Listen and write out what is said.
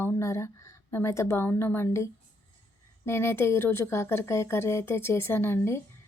బాగున్నారా? మేమైతే బాగున్నామండి. నేనైతే ఈరోజు కాకరకాయ కర్రీ అయితే చేశానండి.